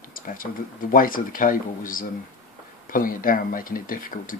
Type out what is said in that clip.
It's better. The weight of the cable was pulling it down, making it difficult to